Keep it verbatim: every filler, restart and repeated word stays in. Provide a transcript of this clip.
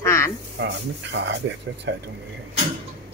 ฐาน ฐานขาเดี๋ยวจะใส่ตรงนี้